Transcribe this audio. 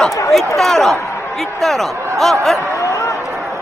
いったやろ、いったやろ。あ、え。